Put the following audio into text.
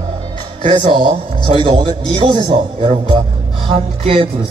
그래서 저희도 오늘 이곳에서 여러분과 함께 부를.